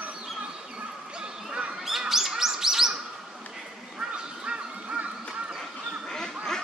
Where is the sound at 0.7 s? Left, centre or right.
Right.